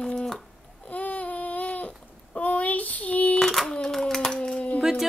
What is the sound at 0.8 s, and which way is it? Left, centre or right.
Babbling, left.